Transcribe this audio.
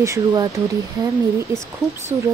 शुरुआत हो रही है मेरी इस खूबसूरत।